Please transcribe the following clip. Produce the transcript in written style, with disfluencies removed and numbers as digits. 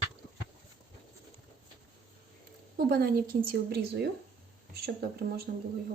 У банані в кінці обрізую, щоб добре можна було його.